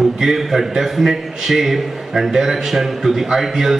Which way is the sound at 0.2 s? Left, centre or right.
Centre.